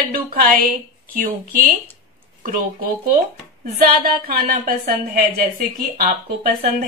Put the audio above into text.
लड्डू खाए? क्योंकि क्रोको को ज्यादा खाना पसंद है, जैसे कि आपको पसंद।